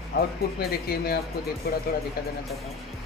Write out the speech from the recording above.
Output में देखिए, मैं आपको थोड़ा थोड़ा दिखा देना चाहता हूँ।